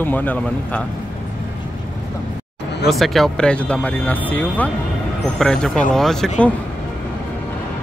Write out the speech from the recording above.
Filmando ela, mas não tá. Você quer o prédio da Marina Silva, o prédio ecológico.